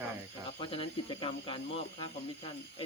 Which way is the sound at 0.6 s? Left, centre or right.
Centre.